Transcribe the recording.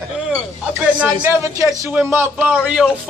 I bet I never catch you in my barrio.